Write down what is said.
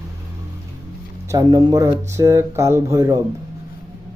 4 নম্বর হচ্ছে কালভৈরব।